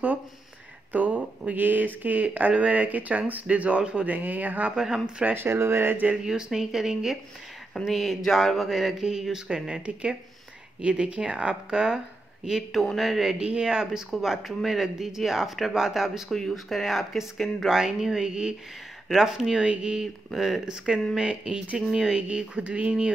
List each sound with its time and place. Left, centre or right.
0.9 s speech: right
4.7 s speech: centre
5.3 s speech: right
6.2 s speech: centre
12.9 s speech: centre
13.4 s speech: centre
16.3 s speech: centre
16.5 s speech: centre
20.2 s speech: centre
20.6 s speech: centre